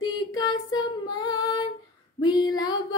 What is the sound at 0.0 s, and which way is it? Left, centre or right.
Female singing, centre.